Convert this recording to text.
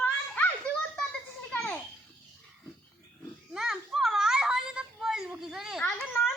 এই, তুই উত্তর দিচ্ছিস নি কেন? ম্যাম, পড়াই হয়নি তো বলবো কি করে? আগে নাম।